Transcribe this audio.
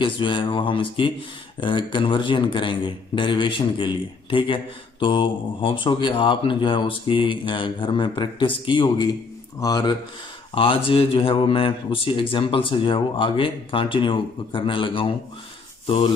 जो है वो हम इसकी कन्वर्जन करेंगे डेरिवेशन के लिए, ठीक है। तो होप्स हो कि आपने जो है उसकी घर में प्रैक्टिस की होगी और आज जो है वो मैं उसी एग्जांपल से जो है वो आगे कंटिन्यू करने लगा हूँ। तो।